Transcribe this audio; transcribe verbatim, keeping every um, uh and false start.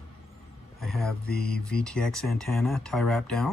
I have the V T X antenna tie wrapped down.